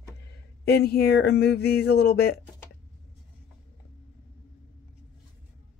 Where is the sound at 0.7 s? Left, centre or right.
Left.